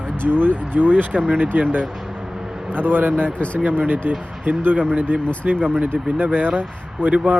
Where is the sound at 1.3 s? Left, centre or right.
Right.